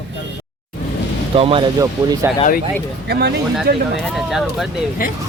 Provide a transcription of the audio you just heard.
તો અમારે જો પૂરી શાક આવી ગયું છે. એમાં નહીં, હું નાથી હવે હેને ચાલુ કરી દેવી.